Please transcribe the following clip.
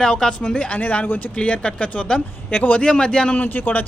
అవకాశం ఉంది అనే దాని గురించి క్లియర్ కట్గా చూద్దాం. ఇక ఉదయం మధ్యాహ్నం నుంచి కూడా.